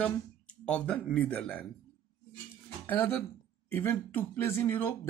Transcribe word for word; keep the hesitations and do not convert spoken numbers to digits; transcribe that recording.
Of the Netherlands. Another event took place in Europe.